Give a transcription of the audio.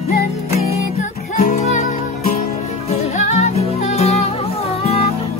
Nandito ka, palagi.